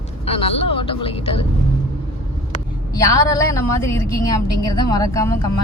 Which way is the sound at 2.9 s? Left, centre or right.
Centre.